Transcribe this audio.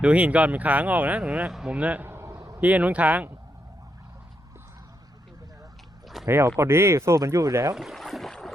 ดูหินก่อนมันค้างออกนะตรงนั้นนะมุมนั้น พี่อันนู้นค้าง เฮ้ยเอาก็ดีสู้มันอยู่แล้ว